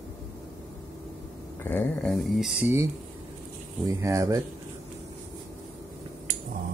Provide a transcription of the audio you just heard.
Okay, and EC, we have it.